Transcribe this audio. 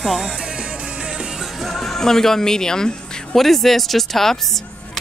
Small. Let me go on medium. What is this? Just tops?